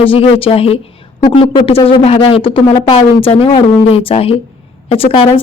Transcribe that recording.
काळजी घ्यायची आहे. हुकलूक पट्टीचा जो भाग आहे तो तुम्हाला 0.25 इंचाने वाढवून घ्यायचा आहे. याचं कारण